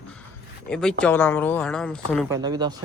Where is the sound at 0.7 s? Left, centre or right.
Centre.